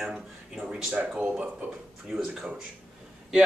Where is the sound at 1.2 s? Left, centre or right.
Right.